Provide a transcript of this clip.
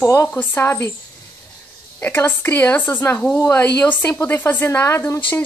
Pouco, sabe? Aquelas crianças na rua e eu sem poder fazer nada, eu não tinha.